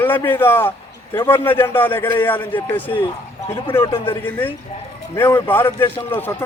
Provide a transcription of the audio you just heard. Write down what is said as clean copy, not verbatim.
ఇళ్ల మీద త్రివర్ణ జెండాలు ఎగరేయాలని చెప్పేసి పిలుపునివ్వటం జరిగింది. మేము భారతదేశంలో స్వతంత్ర.